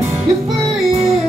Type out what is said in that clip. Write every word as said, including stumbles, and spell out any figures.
If I